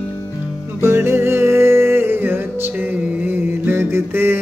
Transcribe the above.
बड़े अच्छे लगते।